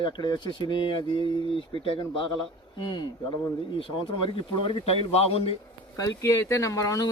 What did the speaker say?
అక్కడ ఎస్ఎస్సిని అది ఇది పెట్టాకని బాగల ఎడముంది. ఈ సంవత్సరం వరకు ఇప్పుడు వరకు టైల్ బాగుంది. కల్కి అయితే నెంబర్ 1.